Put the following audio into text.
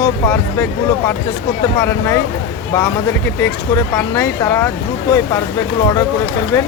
Purse ব্যাগগুলো purchase করতে পারেন নাই বা আমাদেরকে টেক্সট করে পান নাই, তারা দ্রুত এই পার্স ব্যাগগুলো অর্ডার করে ফেলবেন।